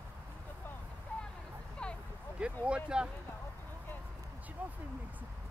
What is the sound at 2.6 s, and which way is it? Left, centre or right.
Speech, centre.